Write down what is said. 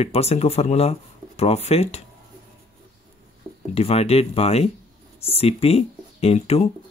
पर्सेन्टको formula profit divided by CP into।